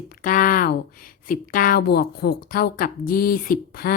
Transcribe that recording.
19 19บวก6เท่ากับ25